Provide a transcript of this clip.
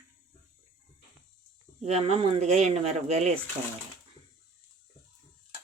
ఇవమ్మ ముందుగా ఎండుమిరపకాయలు వేసుకోవాలి.